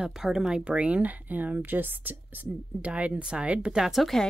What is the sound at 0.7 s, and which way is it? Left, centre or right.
Speech, right.